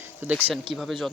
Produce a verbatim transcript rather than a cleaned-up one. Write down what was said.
তো দেখছেন কিভাবে যত্ন।